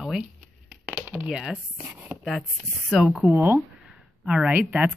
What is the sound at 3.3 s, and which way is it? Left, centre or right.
Speech, right.